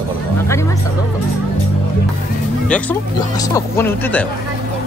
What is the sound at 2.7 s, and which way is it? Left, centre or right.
Speech, centre.